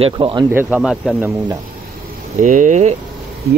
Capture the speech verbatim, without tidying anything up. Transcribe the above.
देखो अंधे समाज का नमूना। ये।